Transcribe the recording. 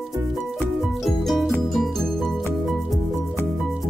(no speech)